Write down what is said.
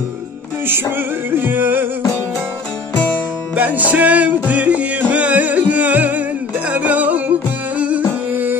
Ölmüş müyüm? Ben sevdiğim eller aldı.